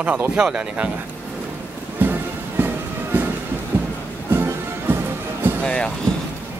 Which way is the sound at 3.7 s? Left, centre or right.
Right.